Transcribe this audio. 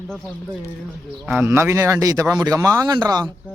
എന്നാ പിന്നെ രണ്ട് ഈത്തപ്പഴം പിടിക്കാം. മാങ്ങണ്ടാ.